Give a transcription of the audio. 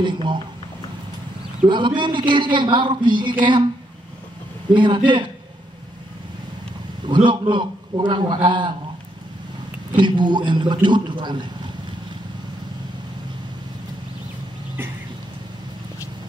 Mo. Wek obed ni kadi ka imato pii keken nino adek, walok lok ma weko waa ki i bur eni matut tutwalle.